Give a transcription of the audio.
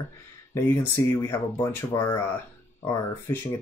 Now you can see we have a bunch of our phishing.